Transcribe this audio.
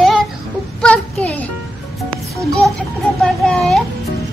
ऊपर के सूर्य ठाकुर पड़ रहा है।